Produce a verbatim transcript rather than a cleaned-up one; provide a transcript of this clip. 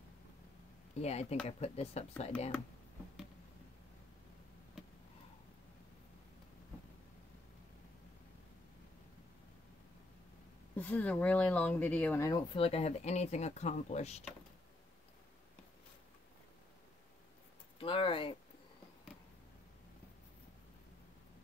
Yeah, I think I put this upside down. This is a really long video and I don't feel like I have anything accomplished. All right.